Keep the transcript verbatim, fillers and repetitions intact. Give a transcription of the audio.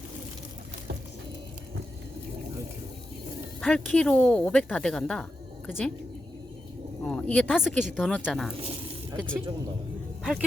팔 킬로그램 오백 다 돼간다. 그지? 어, 이게 다섯 개씩 더 넣었잖아. 그치? 조금 넘어요. 팔 킬로그램.